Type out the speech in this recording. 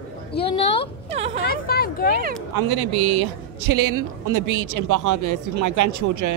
You know? High five, girl. I'm going to be chilling on the beach in Bahamas with my grandchildren.